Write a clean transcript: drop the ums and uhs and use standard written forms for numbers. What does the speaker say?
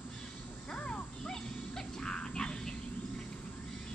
Good girl. Quick. Good job. That was very good.